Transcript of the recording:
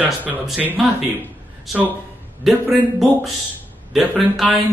Gospel of St. Matthew. So, different books, different kinds.